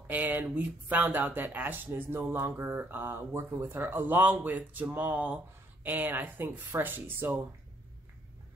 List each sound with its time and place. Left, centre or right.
0.0 s speech: right